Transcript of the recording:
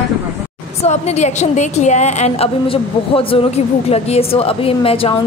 सो आपने रिएक्शन देख लिया है एंड अभी मुझे बहुत ज़ोरों की भूख लगी है। सो अभी मैं जाऊँगी।